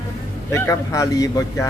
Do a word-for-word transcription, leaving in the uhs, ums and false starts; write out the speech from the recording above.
ได้กลับฮาลีบ่จ้า.